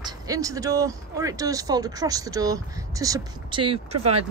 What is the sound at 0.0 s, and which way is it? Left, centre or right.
Speech, centre.